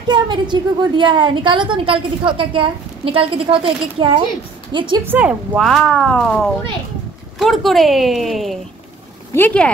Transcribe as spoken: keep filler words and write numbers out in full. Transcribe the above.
क्या मेरे चीकू को दिया है? निकालो तो, निकाल के दिखाओ क्या क्या है, निकाल के दिखाओ तो एक एक क्या है। ये चिप्स है, वाओ, कुरकुरे। ये क्या है?